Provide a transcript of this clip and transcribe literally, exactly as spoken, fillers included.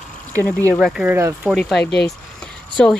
It's gonna be a record of forty-five days. So.